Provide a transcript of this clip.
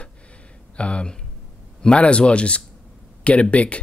Might as well just get a big